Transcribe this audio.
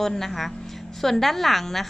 นนะคะ ส่วนด้านหลังนะ